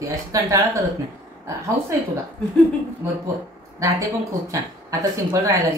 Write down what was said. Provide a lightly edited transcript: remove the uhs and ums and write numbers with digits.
अशी कंटाळा करत नाही. हौस आहे तुला भरपूर, राहते पण खूप छान. आता सिंपल राहायला.